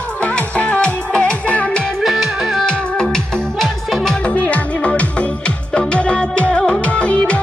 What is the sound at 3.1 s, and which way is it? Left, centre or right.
Music, centre.